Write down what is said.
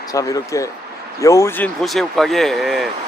참 이렇게 여우진 보시옷 가게.